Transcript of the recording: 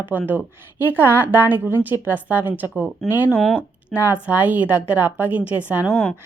పొందు. ఇక దాని గురించి ప్రస్తావించకు. నేను నా సాయి దగ్గర అప్పగించేశాను.